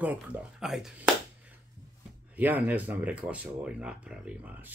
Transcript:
Koliko? Da. Ajde. Ja ne znam, bre, ko se ovoj napravi, ma.